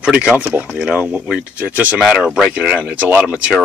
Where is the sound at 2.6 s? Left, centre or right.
Right.